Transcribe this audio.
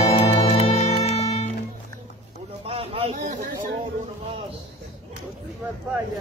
Uno más, Michael, por favor, uno más.